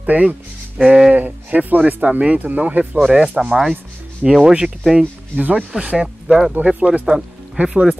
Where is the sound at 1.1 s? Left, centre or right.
Right.